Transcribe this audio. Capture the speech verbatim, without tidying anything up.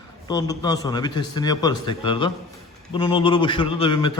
Donduktan sonra bir testini yaparız tekrardan. Bunun oluru bu. Şurada da bir metal.